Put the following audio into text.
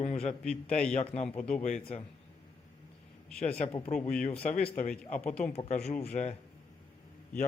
Вже під те, як нам подобається. Зараз я попробую його все виставити, а потім покажу вже.